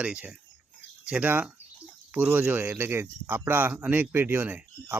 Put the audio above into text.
છે, જેના પૂર્વજોએ, એટલે કે આપણા અનેક પેઢીઓને.